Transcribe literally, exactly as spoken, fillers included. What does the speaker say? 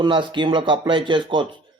ఉన్న స్కీమ్లకు అప్లై చేసుకోవచ్చు.